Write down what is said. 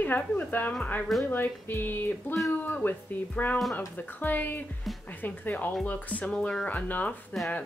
Happy with them. I really like the blue with the brown of the clay. I think they all look similar enough that